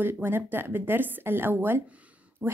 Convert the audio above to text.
ونبدأ بالدرس الأول.